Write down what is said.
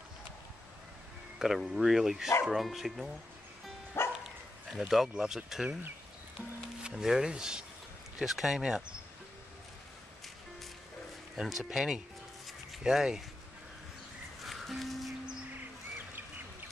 Got a really strong signal, and the dog loves it too. And there it is, just came out. And it's a penny. Yay.